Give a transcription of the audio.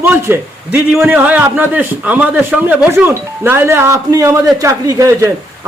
বলছে দিদিমণি হয় আপনাদের আমাদের সঙ্গে বসুন, নাহলে আপনি আমাদের চাকরি খেয়েছেন।